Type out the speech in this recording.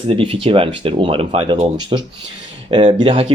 Size bir fikir vermiştir. Umarım faydalı olmuştur. Bir dahaki